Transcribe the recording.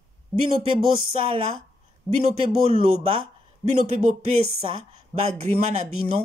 Bino mpe bosala, bino mpe boloba, bino mpe bopesa bagrima na bino.